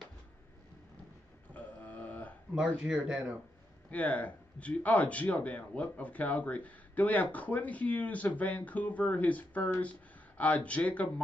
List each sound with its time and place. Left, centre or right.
1.5 s a sound: centre
2.5 s speech: centre
3.9 s speech: centre